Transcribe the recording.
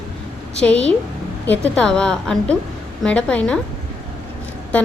చెయ్యి ఎత్తుతావా అంటూ మెడపైన తన.